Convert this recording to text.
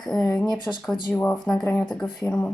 Nie przeszkodziło w nagraniu tego filmu.